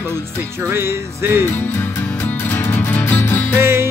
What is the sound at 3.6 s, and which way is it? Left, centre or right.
Music, right.